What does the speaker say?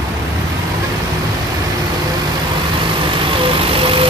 (no speech)